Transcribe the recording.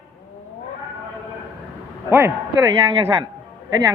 เฮ้ย ก็ได้ย่างจังซั่น เฮ็ดหยัง